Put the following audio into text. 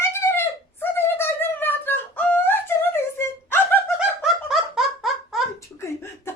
Giderim. Sana da oynarım rahat rahat. Oh canım değilsin. Çok ayıp.